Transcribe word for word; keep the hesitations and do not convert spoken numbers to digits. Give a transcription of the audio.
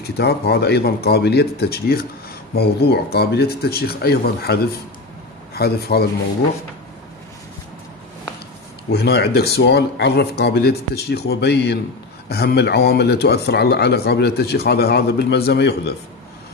الكتاب. هذا أيضا قابلية التشليخ، موضوع قابلية التشليخ أيضا حذف، حذف هذا الموضوع. وهنا عندك سؤال: عرف قابلية التشليخ وبين أهم العوامل التي تؤثر على على قابلية التشليخ. هذا هذا بالملزمة يحذف.